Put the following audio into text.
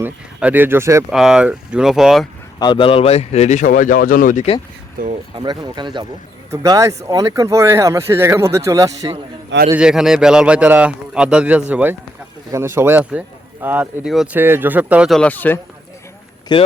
আর এদিকে জোসেফ আর জুনফর আর বেলাল ভাই রেডি সবাই যাওয়ার জন্য ওইদিকে। তো আমরা এখন ওখানে যাব। তো গাইস অনেকক্ষণ পরে আমরা সেই জায়গার মধ্যে চলে আসছি। আর এই যে এখানে বেলাল ভাই তারা আড্ডা দিতে আছে সবাই, এখানে সবাই আছে। আর এদিকে হচ্ছে জোসেফ তারাও চলে আসছে।